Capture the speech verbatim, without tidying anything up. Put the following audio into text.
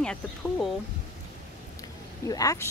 At the pool, you actually